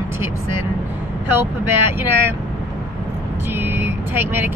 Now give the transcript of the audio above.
Tips and help about, you know, do you take medication?